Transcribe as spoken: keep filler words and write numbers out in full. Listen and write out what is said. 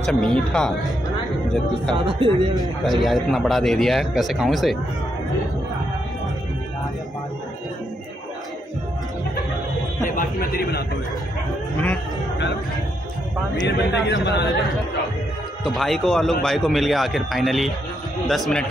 अच्छा मीठा, मुझे तीखा। अरे यार इतना बड़ा दे दिया है, कैसे खाऊं इसे? बाकी मैं तेरी बनाता हूँ। मेरे बंदे की हम बना लेते हैं। तो भाई को, आलोक भाई को मिल गया आखिर फाइनली दस मिनट।